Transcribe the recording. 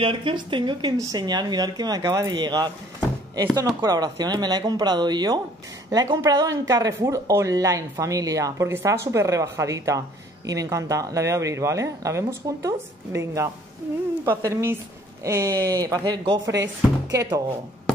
Mirad que os tengo que enseñar, mirad que me acaba de llegar. Esto no es colaboración, me la he comprado yo. La he comprado en Carrefour Online, familia, porque estaba súper rebajadita. Y me encanta. La voy a abrir, ¿vale? ¿La vemos juntos? Venga. Para hacer gofres keto.